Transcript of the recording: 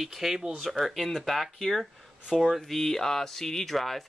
The cables are in the back here for the CD drive.